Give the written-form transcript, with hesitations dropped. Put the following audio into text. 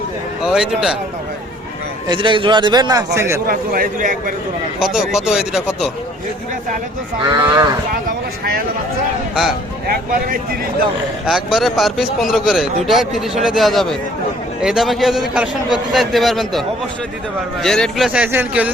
ও, এই দুটা, এই দুটাকে জোড়া দেবেন না সিঙ্গেল? জোড়া জোড়া, এই দুটো একবারে জোড়া। কত কত এই দুটা কত? এই দুটো চালে তো চা দাম হলো সায়ালে বাচ্চা। হ্যাঁ। একবারে ভাই 30 দাম। একবারে পার পিস 15 করে, দুটায় 30 হলে দেওয়া যাবে। এই দামে কেউ যদি কালেকশন করতে চায় দিতে পারবেন তো? অবশ্যই দিতে পারবে। যে রেটগুলো চাইছেন কেউ যদি।